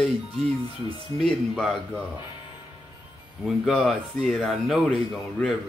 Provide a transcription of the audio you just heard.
Jesus was smitten by God. When God said, I know they gonna reverence.